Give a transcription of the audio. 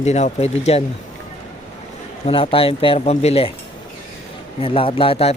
Hindi na ako pwede dyan. Wala tayong pera pambili. Yan, lakad-lakad tayo.